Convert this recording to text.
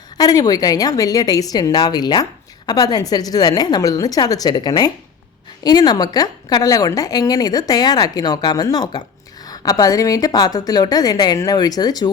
അരഞ്ഞു പോയി കഴിഞ്ഞാൽ വലിയ ടേസ്റ്റ് ഉണ്ടാവില്ല. അപ്പോൾ അതനുസരിച്ചിട്ട് തന്നെ നമ്മളിതൊന്ന് ചതച്ചെടുക്കണേ. ഇനി നമുക്ക് കടല കൊണ്ട് എങ്ങനെ ഇത് തയ്യാറാക്കി നോക്കാമെന്ന് നോക്കാം. അപ്പോൾ അതിന് വേണ്ടി പാത്രത്തിലോട്ട് അതിന്റെ എണ്ണ ഒഴിച്ചത്.